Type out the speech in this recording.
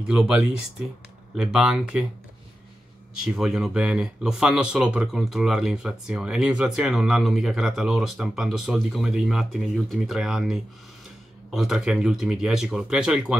I globalisti, le banche ci vogliono bene, lo fanno solo per controllare l'inflazione. E l'inflazione non l'hanno mica creata loro stampando soldi come dei matti negli ultimi 3 anni, oltre che negli ultimi 10. Prima c'era il